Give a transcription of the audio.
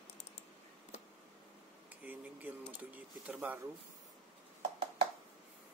Oke, ini game MotoGP terbaru.